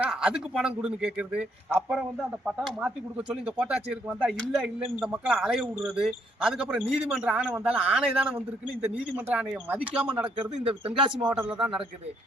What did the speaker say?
அதுக்கு பணம் கொடுன்னு கேட்கறது. அப்புறம் வந்து அந்த பட்டாவை மாத்தி கொடுக்க சொல்லி இந்த கோட்டாட்சியருக்கு வந்தா இல்ல இல்லைன்னு இந்த மக்களை அலைய விடுறது. அதுக்கப்புறம் நீதிமன்ற ஆணை வந்தாலும் ஆணை தானே வந்திருக்குன்னு இந்த நீதிமன்ற ஆணையை மதிக்காம நடக்கிறது இந்த தென்காசி மாவட்டத்தில் தான் நடக்குது.